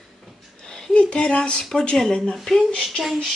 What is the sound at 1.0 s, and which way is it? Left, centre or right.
Speech, left.